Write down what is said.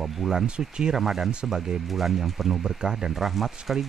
Bulan suci Ramadan sebagai bulan yang penuh berkah dan rahmat sekaligus.